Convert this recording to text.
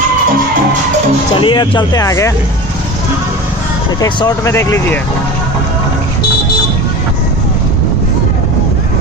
चलिए अब चलते हैं आगे, एक एक शॉट में देख लीजिए।